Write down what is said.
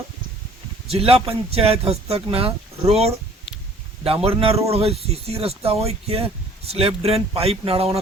જિલ્લા પંચાયત હસ્તકના road, ડામરના road હોય, સીસી રસ્તા હોય કે slab drain, pipe નાળાઓના.